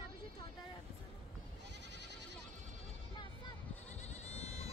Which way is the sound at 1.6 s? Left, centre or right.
Right.